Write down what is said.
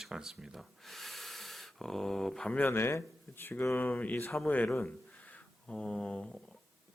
않습니다. 반면에 지금 이 사무엘은